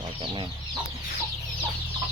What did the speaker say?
ออกจากมา